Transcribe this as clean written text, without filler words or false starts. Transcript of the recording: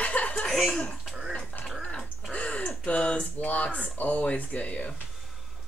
Those blocks always get you.